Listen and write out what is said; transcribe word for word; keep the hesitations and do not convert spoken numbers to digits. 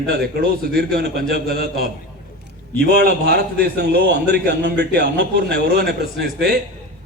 అంటే అది ఎక్కడో సుదీర్ఘమైన పంజాబ్ కదా కాదు. ఇవాళ భారతదేశంలో అందరికీ అన్నం పెట్టి అన్నపూర్ణ ఎవరు అనే ప్రశ్నిస్తే.